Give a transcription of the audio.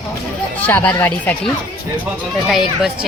शाबादवाडीसाठी. तर काय एक बस.